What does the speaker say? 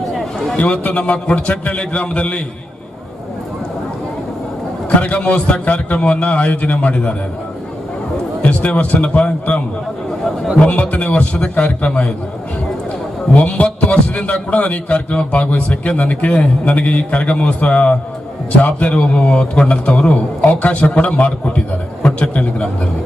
ಇವತ್ತು ನಮ್ಮ ಕುಡಚಟ್ನಳ್ಳಿ ಗ್ರಾಮದಲ್ಲಿ ಕರಗ ಮಹೋತ್ಸವ ಕಾರ್ಯಕ್ರಮವನ್ನ ಆಯೋಜನೆ ಮಾಡಿದ್ದಾರೆ. ಎಷ್ಟನೇ ವರ್ಷನಪ್ಪ? 9ನೇ ವರ್ಷದ ಕಾರ್ಯಕ್ರಮ ಇದು. 9 ವರ್ಷದಿಂದ ಕೂಡ ನಾನು ಈ ಕಾರ್ಯಕ್ರಮ ಭಾಗವಹಿಸಕ್ಕೆ ನನಗೆ ಈ ಕರಗ ಮಹೋತ್ಸವ ಜವಾಬ್ದಾರಿ ಹೊತ್ಕೊಂಡಂತವರು ಅವಕಾಶ ಕೂಡ ಮಾಡಿಕೊಟ್ಟಿದ್ದಾರೆ ಕೊಡಚಟ್ನಳ್ಳಿ ಗ್ರಾಮದಲ್ಲಿ.